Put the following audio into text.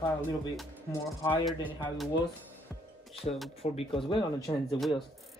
A little bit more higher than how it was, so because we're gonna change the wheels.